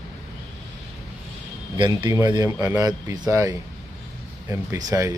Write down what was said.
ઘંટીમાં જેમ અનાજ પીસાય એમ પીસાય.